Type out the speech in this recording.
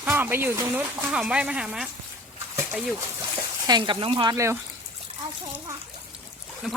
ข้าวหอมไปอยู่ตรงนู้นข้าวหอมไหว้มาหามะ ไปอยู่แข่งกับน้องพอสเร็ว โอเคค่ะ น้องพ